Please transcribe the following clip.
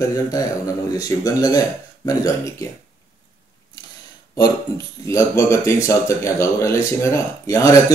का रिजल्ट आया, उन्होंने मुझे शिवगंज लगाया, मैंने ज्वाइन नहीं किया। और लगभग 3 साल तक यहाँ जालोर LIC में रहा। यहाँ रहते।